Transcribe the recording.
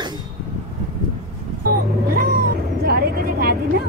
झरेको चाहिँ खाँदिनँ।